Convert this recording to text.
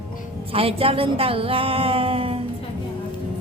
잘 자른다, 우와.